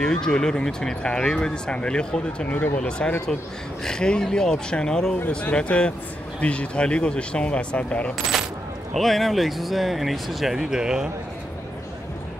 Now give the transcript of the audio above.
جلو رو می‌تونی تغییر بدی، صندلی خودت و نور بالا سرت و خیلی option ها رو به صورت دیجیتالی گذاشته اون وسط برات. آقا اینم لکسوس NX جدیده.